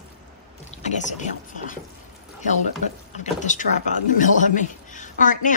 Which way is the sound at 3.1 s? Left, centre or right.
Centre.